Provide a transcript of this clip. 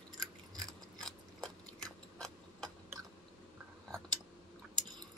(no speech)